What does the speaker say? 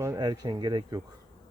Şu an erken, gerek yok.